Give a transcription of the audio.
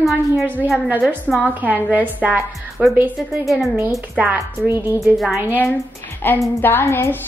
On here is we have another small canvas that we're basically gonna make that 3D design in, and Daanish